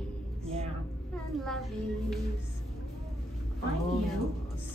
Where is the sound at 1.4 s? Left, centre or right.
Centre.